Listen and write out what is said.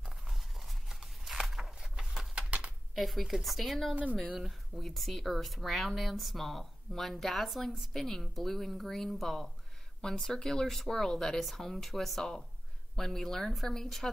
If we could stand on the moon, we'd see Earth round and small, one dazzling spinning blue and green ball, one circular swirl that is home to us all. When we learn from each other.